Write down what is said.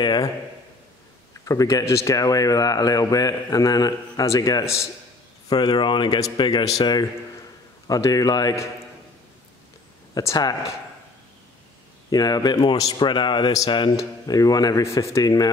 Here, probably just get away with that a little bit, and then as it gets further on it gets bigger, so I'll do like a tack, you know, a bit more spread out at this end, maybe one every 15 mil.